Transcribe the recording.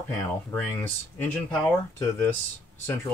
Panel brings engine power to this central.